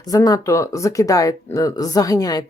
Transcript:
Занадто заганяєте.